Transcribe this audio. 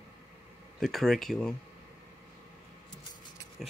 The curriculum. If